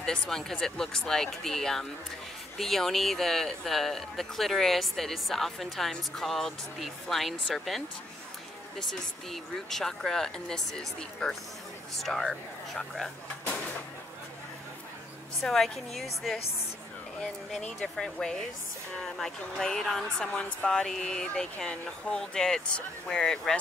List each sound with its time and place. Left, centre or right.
0.0 s speech: centre
9.3 s speech: centre
15.4 s speech: centre
17.5 s speech: centre